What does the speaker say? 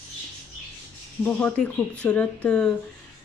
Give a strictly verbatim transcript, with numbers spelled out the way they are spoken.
बहुत ही खूबसूरत।